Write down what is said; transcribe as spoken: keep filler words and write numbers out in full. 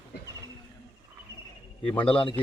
ఈ మండలానికి.